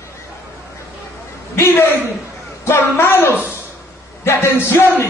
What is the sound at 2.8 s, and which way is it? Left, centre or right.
A man's voice, left.